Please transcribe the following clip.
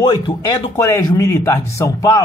8 é do Colégio Militar de São Paulo.